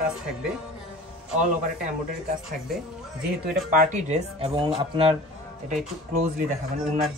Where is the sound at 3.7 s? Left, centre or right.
Right.